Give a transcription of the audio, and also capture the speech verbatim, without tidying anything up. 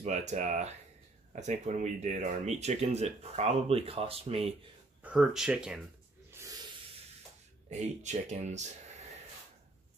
But uh, I think when we did our meat chickens, it probably cost me per chicken, eight chickens,